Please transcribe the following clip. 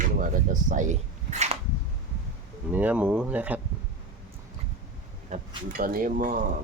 ลุงหวายก็จะใส่ เนื้อหมูนะครับ ครับตอนนี้หม้อ